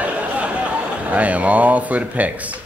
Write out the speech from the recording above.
I am all for the pecs.